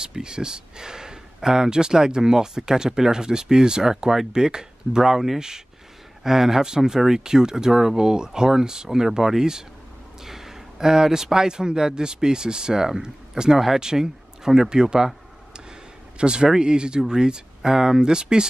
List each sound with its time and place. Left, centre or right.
0.0 s speech: centre